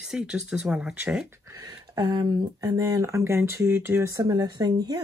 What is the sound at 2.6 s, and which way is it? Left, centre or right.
Speech, right.